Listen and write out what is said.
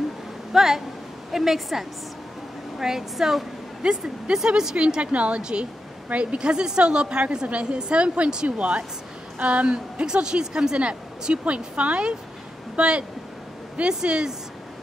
But it makes sense, right? So this type of screen technology, right, because it's so low power consumption, I think it's 7.2 watts. PixelCheese comes in at 2.5, but this is